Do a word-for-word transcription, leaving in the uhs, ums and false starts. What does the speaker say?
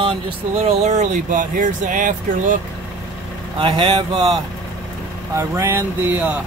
On just a little early, but here's the after look. I have uh, I ran the uh,